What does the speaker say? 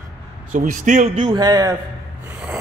So we still do have